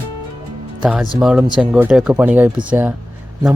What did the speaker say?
താജ്മഹലും ചെങ്കോട്ടയൊക്കെ പണി കഴിപ്പിച്ച.